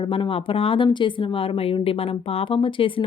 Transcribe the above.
మనం అపరాధం చేసిన వారమై ఉండి, మనం పాపము చేసిన.